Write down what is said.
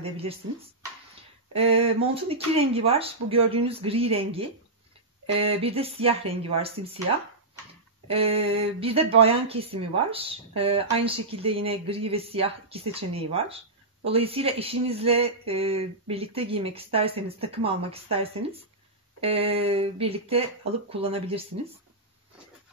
Edebilirsiniz. Montun iki rengi var. Bu gördüğünüz gri rengi. Bir de siyah rengi var, simsiyah. Bir de bayan kesimi var. Aynı şekilde yine gri ve siyah iki seçeneği var. Dolayısıyla eşinizle birlikte giymek isterseniz, takım almak isterseniz birlikte alıp kullanabilirsiniz.